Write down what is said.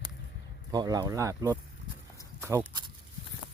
เพราะเราลากรถ เขา